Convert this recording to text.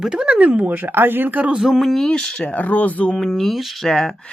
Вона не може. А жінка розумніше, розумніше.